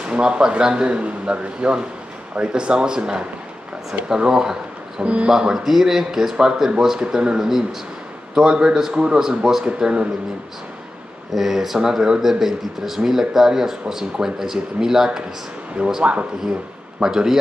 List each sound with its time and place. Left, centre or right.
0.0 s speech: right
5.0 s speech: right
5.3 s speech: centre
6.3 s speech: centre
9.7 s speech: right
11.3 s speech: centre
16.0 s speech: right
17.0 s speech: centre